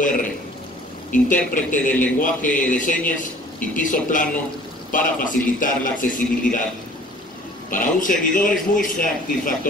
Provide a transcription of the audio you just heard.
Intérprete del lenguaje de señas y piso plano para facilitar la accesibilidad. Para un servidor es muy satisfactorio.